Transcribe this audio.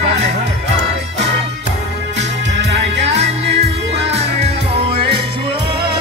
Like I knew I always would.